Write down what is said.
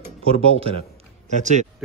Put a bolt in it. That's it.